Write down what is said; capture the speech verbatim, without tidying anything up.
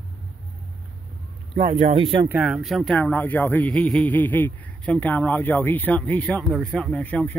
Lockjaw, he sometime, sometime Lockjaw, he, he, he, he, he, sometime Lockjaw, he something, he something or something or something.